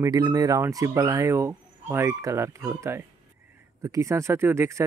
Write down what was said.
Middle में round shape वाला है वो वाइट कलर के होता है। तो किसान साथियों देख सकते।